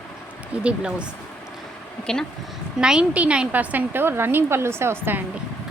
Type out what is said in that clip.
ఇది బ్లౌజ్, ఓకేనా? 99% రన్నింగ్ పళ్ళుసే వస్తాయండి.